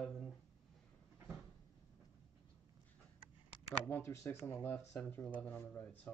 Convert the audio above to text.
11. No, 1 through 6 on the left, 7 through 11 on the right. Sorry.